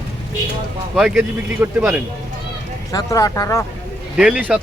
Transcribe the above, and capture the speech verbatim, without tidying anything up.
কয় কেজি বিক্রি করতে পারেন? সতেরো আঠারো। ডেলি।